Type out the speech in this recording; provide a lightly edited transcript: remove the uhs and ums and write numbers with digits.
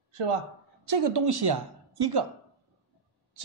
是吧？这个东西啊，一个。